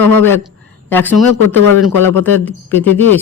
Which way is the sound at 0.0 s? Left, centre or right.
Centre.